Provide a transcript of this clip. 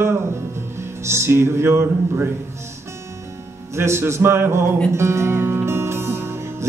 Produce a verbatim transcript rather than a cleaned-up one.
Sea of your embrace. This is my home.